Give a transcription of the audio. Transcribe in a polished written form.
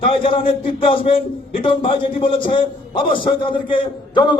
তাই যারা নেতৃত্বে আসবেন, লিটন ভাই যেটি বলেছে, অবশ্যই তাদেরকে জনগণ।